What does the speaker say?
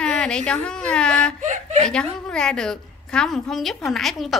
Để cho hắn ra được. Không, không giúp, hồi nãy con tự.